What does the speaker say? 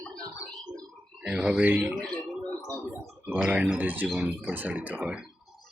এভাবেই গড়াই নদীর জীবন পরিচালিত হয়।